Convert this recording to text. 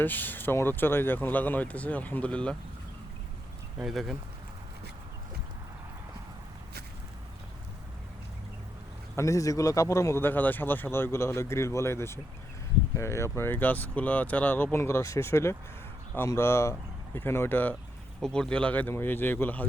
টমেটোর চারা এই যে এখন লাগানো হইতেছে, আলহামদুলিল্লাহ। এই দেখেন, আর নিচে যেগুলো কাপড়ের মতো দেখা যায় সাদা সাদা, ওইগুলো হলো গ্রিল বলে এই দেশে। এই আপনার এই গাছগুলা চারা রোপণ করা শেষ হইলে আমরা এখানে ওইটা উপর দিয়ে লাগাই দেবো। এই যে এগুলো।